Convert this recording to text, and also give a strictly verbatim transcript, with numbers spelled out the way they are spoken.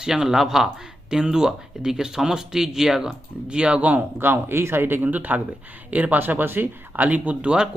Lava, তেন্দুয়া, এদিকে সমষ্টি জিয়া জিয়াগঁও গাঁও এই সাইডে কিন্তু থাকবে। এর পাশাপাশি আলিপুরদুয়ার।